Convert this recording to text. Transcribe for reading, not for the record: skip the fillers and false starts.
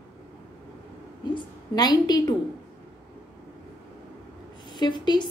Means 92. 50.